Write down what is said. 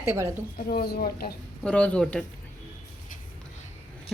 ते बाळा तू? Rose water. Rose water.